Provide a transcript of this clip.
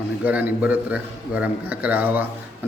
અને ગળાની બળતરા, ગળામાં કાંકરા આવવા.